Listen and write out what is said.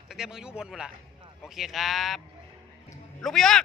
ตั้งแต่เมืองอยู่อุบลพุ้นล่ะ โอเคครับ ลูกพี่ออก